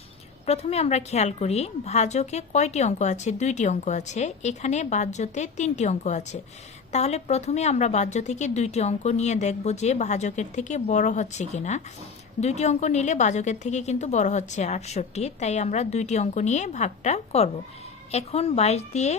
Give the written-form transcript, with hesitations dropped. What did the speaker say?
প্রথমে আমরা খেয়াল করি ভাজকে কয়টি অঙ্ক আছে? দুইটি অঙ্ক আছে। এখানে ভাজ্যতে তিনটি অঙ্ক আছে। তাহলে প্রথমে আমরা ভাজ্য থেকে দুইটি অঙ্ক নিয়ে দেখব যে ভাজকের থেকে বড় হচ্ছে কিনা। দুইটি অঙ্ক নিলে ভাজকের থেকে কিন্তু বড় হচ্ছে 68, তাই আমরা দুইটি অঙ্ক নিয়ে ভাগটা করব। এখন 22 দিয়ে